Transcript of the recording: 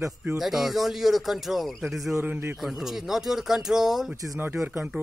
Of pure thoughts. That is only your control. That is your only control. And which is not your control. Which is not your control.